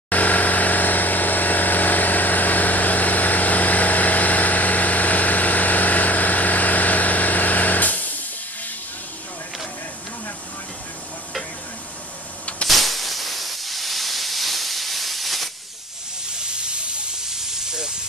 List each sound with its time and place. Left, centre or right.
0.1 s vehicle: left
12.6 s hiss: centre
16.3 s hiss: right
17.3 s steam: centre